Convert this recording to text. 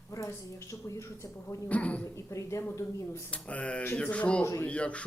В разі, якщо погіршуються погодні умови і перейдемо до мінуса, чим це загрожує? Якщо